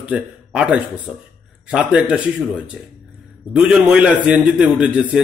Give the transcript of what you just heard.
হচ্ছে 28 বছর, সাথে একটা শিশু রয়েছে। দুজন মহিলা সিএনজিতে উঠেছে।